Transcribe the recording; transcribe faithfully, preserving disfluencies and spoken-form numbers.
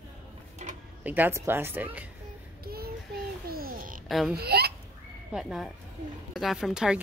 Like, that's plastic. Um, whatnot. I got from Target.